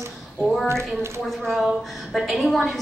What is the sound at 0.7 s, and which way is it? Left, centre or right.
Speech, right.